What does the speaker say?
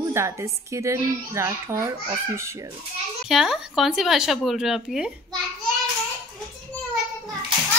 That is Kiran Rathore official. क्या, कौन सी भाषा बोल रहे हो आप ये?